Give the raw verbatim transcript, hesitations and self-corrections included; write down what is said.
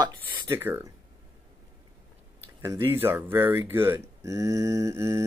Sticker. And these are very good. Mm-mm.